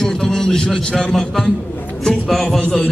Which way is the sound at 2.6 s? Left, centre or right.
Centre.